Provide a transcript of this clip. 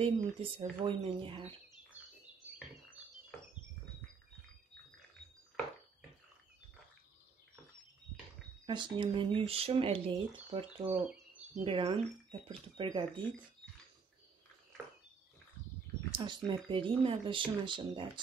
Mund t'i servoj menjëherë. Është një meny shumë e lehtë për t'u ngrënë dhe për t'u përgatit. Është me perime dhe shumë e shëndetshme.